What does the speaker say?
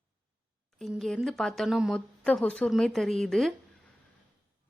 இங்கேருந்து பார்த்தோன்னா மொத்த ஹொசூருமே தெரியுது.